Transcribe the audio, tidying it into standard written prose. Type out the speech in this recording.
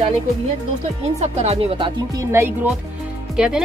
जाने को भी है। दोस्तों इन सब का राज मैं बताती हूँ कि नई ग्रोथ कहते हैं ना।